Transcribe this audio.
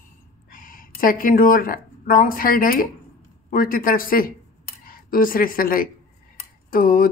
Second row wrong side है ये, उल्टी तरफ से दूसरी सिलाई। तो।